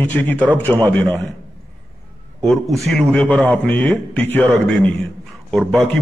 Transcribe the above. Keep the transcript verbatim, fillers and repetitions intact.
नीचे की तरफ जमा देना है और उसी लूदे पर आपने ये टिकिया रख देनी है और बाकी।